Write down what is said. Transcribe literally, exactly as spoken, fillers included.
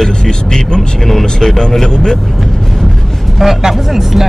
There's a few speed bumps, you're gonna wanna slow down a little bit. But that wasn't slow.